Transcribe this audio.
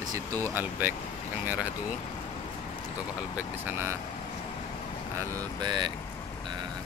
Di situ Albek yang merah itu toko Albek di sana. Albek. Nah,